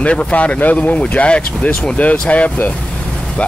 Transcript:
Never find another one with jacks, but this one does have the